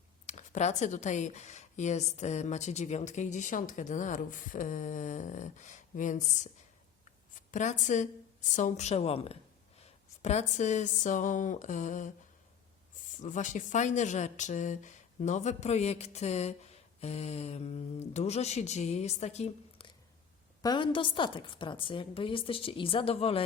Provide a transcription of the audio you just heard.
W pracy tutaj jest, macie dziewiątkę i dziesiątkę denarów, więc w pracy są przełomy. W pracy są właśnie fajne rzeczy, nowe projekty, dużo się dzieje, jest taki pełen dostatek w pracy, jakby jesteście i zadowoleni.